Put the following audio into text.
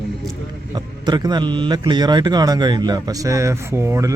അത്രക്ക് നല്ല ക്ലിയർ ആയിട്ട് കാണാൻ കഴിയില്ല, പക്ഷേ ഫോണിൽ.